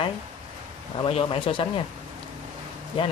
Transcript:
Mới vô bạn so sánh nha. Giá.